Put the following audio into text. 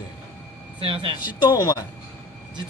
すいません。知っとんお前。実。